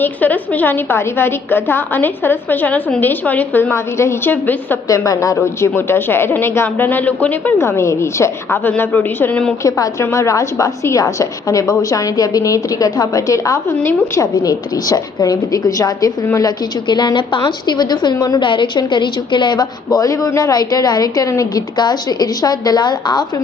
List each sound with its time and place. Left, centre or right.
0.0 s a woman's voice: left
4.9 s a woman's voice: left
7.6 s a woman's voice: left
8.6 s a woman's voice: left
9.6 s a woman's voice: left
16.4 s a woman's voice: left
21.8 s a woman's voice: left